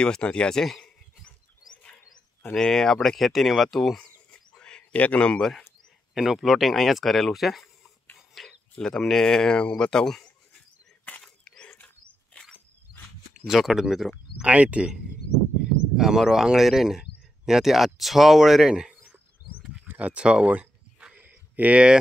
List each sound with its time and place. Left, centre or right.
0.0 s speech: centre
2.5 s speech: centre
4.0 s bird: centre
6.1 s speech: centre
8.4 s speech: centre
11.1 s a sound: centre
13.5 s speech: centre
14.4 s speech: right
16.0 s speech: centre
19.9 s a sound: right